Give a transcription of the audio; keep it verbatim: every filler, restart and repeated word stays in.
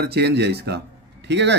Change है इसका, ठीक है।